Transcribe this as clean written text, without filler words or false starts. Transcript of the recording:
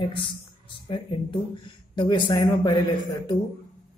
X square into, देखो ये sign में पहले लेता था 2।